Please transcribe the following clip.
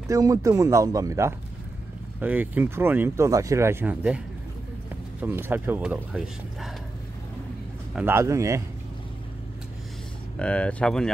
뜨문뜨문 나온답니다. 여기 김프로님 또 낚시를 하시는데 좀 살펴보도록 하겠습니다. 나중에 잡은.